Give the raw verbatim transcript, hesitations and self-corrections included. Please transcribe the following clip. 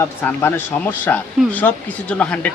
সানবার্নের সমস্যা, সব কিছুর জন্য হান্ড্রেড।